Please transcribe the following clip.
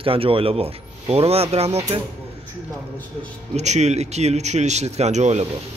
Joylar bor. To'g'rimi, Abdurahmon aka? 3 yildan beri ishlashdi. 3 yil, 2 yil, 3 yil ishlatgan joylar bor.